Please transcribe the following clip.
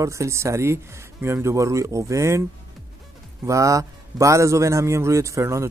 خیلی سریع میایم دوباره روی اوون و بعد از اوون هم میایم روی فرناندو.